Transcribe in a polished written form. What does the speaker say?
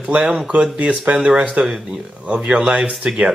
Plan could be spend the rest of your lives together.